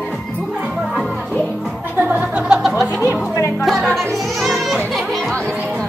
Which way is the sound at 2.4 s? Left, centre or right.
Centre.